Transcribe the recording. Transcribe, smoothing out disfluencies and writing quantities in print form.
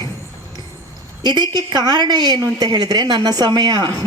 ಇದಕ್ಕೆ ಕಾರಣ ಏನು ಅಂತ ಹೇಳಿದ್ರೆ, ನನ್ನ ಸಮಯ.